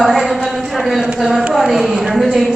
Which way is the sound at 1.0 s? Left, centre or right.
Centre.